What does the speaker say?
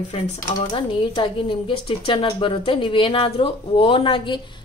Friends. ಅವಾಗ ನೀಟಾಗಿ ನಿಮಗೆ ಸ್ಟಿಚ್ ಅನ್ನೋದು ಬರುತ್ತೆ. ನೀವೇನಾದರೂ ಓನಾಗಿ